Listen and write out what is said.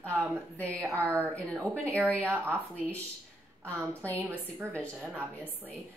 They are in an open area, off leash, playing with supervision, obviously.